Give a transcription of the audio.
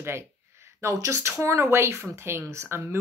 No, just turn away from things and move.